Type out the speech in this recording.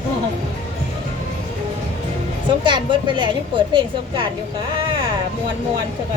สงกรานต์เบิดไปแล้วยังเปิดเพลงสงกรานต์อยู่ค่ะ ม่วนๆ ค่ะ.